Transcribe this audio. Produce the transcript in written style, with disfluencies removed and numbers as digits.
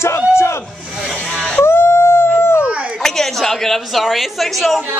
Chug, chug. I can't chug it. I'm sorry. It's like so.